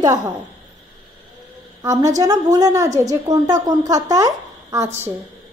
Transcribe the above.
হয়, আমরা যেন ভুলে না যাই যে কোনটা কোন খাতায় আছে।